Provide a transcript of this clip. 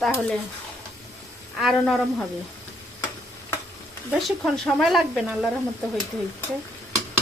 তাহলে আরও নরম হবে। বেশিক্ষণ সময় লাগবে না আল্লাহর রহমতে হইতে হইতে।